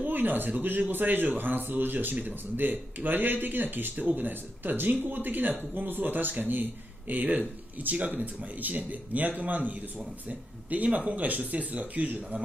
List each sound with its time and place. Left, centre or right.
0.0 s speech: right